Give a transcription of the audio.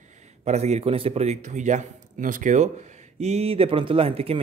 para seguir con este proyecto. Y ya nos quedó. Y de pronto la gente que me